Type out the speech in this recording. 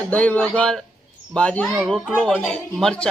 દહીં વઘાર, બાજરીનો રોટલો અને મરચાં.